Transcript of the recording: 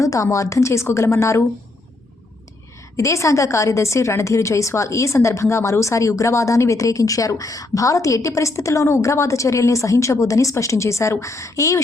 తాము అర్థం చేసుకోగలమన్నారు విదేశాంగ కార్యదర్శి రణధీర్ జైస్వాల్. ఈ సందర్భంగా మరోసారి ఉగ్రవాదాన్ని వ్యతిరేకించారు. భారత్ ఎట్టి పరిస్థితుల్లోనూ ఉగ్రవాద చర్యల్ని సహించబోదని స్పష్టం చేశారు. ఈ